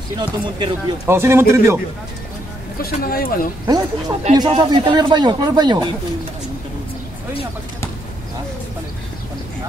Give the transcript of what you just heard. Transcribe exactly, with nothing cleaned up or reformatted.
Sino ito Monterubio? Oh, sino yung Monterubio? Ito siya na nga yung ano? Ay, ito, yung sasabi, clarify nyo, clarify nyo. Ayun nga, palit. Ha? Palit.